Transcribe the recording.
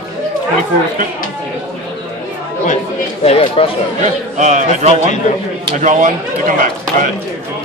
24 with crit. Wait. Yeah, you got cross right. Yeah. I draw one. I draw one. I come back. Go ahead.